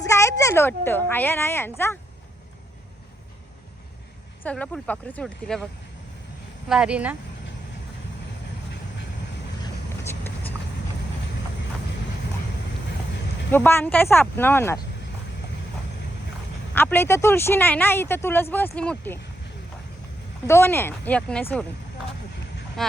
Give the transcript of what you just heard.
गायब झालं वाटतं. आया नाही यांचा सगळं फुलपाखरू सोडतील बघ, भारी ना. ह्यो बाण काय साप ना होणार. आपल्या इथं तुळशी नाही ना, इथं तुळस बसली मोठी, दोन आहे, एक नाही सोडून.